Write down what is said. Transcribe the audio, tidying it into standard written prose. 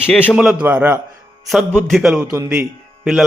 విశేషముల ద్వారా సద్బుద్ధి కలుగుతుంది. పిల్లల.